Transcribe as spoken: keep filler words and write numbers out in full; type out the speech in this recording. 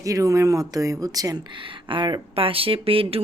একই রুমের মতোই, বুঝছেন? আর পাশে বেডরুম।